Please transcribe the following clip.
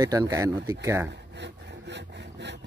Dan KNO3.